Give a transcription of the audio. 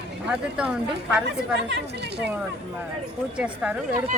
బాధ్యత ఉండి పార్వతీ పరమేశ్వరులు పూజ చేస్తారు. వేడుక.